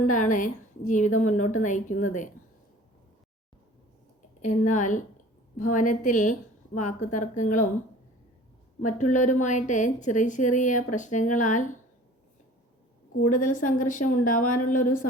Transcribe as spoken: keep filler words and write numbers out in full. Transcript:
കൊണ്ടാണ് ജീവിതം മുന്നോട്ട് നയിക്കുന്നത്. എന്നാൽ ഭവനത്തിൽ വാക്കുതർക്കങ്ങളും മറ്റുള്ളവരുമായിട്ട് ചെറിയ ചെറിയ പ്രശ്നങ്ങളാൽ കൂടുതൽ സംഘർഷം ഉണ്ടാവാനുള്ളൊരു.